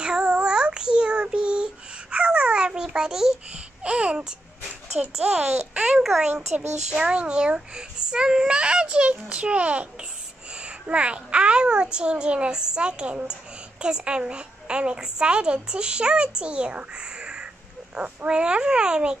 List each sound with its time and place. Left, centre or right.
0.0 s child singing: centre
3.5 s a child's voice: right